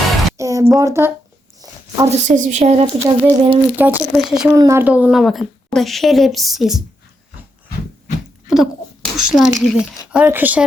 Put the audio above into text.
Bu arada artık sesli bir şeyler yapacağız ve benim gerçek Beşiktaş'ımın nerede olduğuna bakın. Bu da şerefsiz. Bu da kuşlar gibi. Arkadaşlar.